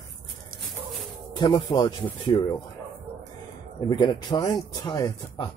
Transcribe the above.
Camouflage material, and we're going to try and tie it up.